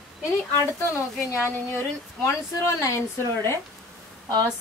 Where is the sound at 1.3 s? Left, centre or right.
Left.